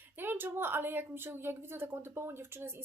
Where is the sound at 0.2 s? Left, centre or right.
Right.